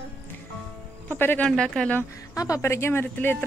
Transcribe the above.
പപ്പരക്ക ഉണ്ടാക്കാലോ. ആ പപ്പരക്ക മരത്തിൽ എത്ര